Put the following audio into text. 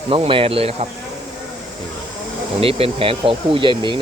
น้องแมนเลยนะครับ ตรงนี้เป็นแผงของผู้ใหญ่หมิง